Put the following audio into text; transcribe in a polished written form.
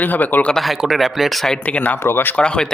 ভাবে কলকাতা হাইকোর্টের appellate site থেকে না প্রকাশ করা হয়।